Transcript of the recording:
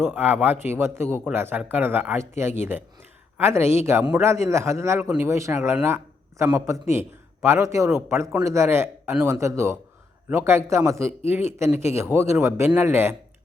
ಆ ವಾಚು ಇವತ್ತಿಗೂ ಕೂಡ ಸರ್ಕಾರದ ಆಸ್ತಿಯಾಗಿದೆ. ಆದರೆ ಈಗ ಮುಡಾದಿಂದ 14 ನಿವೇಶನಗಳನ್ನು ತಮ್ಮ ಪತ್ನಿ ಪಾರ್ವತಿಯವರು ಪಡೆದುಕೊಂಡಿದ್ದಾರೆ ಅನ್ನುವಂಥದ್ದು ಲೋಕಾಯುಕ್ತ ಮತ್ತು ಇಡಿ ತನಿಖೆಗೆ ಹೋಗಿರುವ ಬೆನ್ನಲ್ಲೇ.